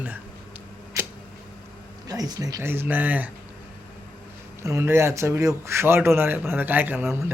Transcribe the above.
काहीच नाही, काहीच नाही. तर मंडळी, आजचा व्हिडिओ शॉर्ट होणार आहे, पण आता काय करणार मंडळी.